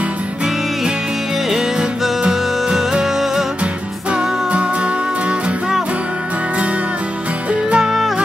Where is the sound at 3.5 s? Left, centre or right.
Right.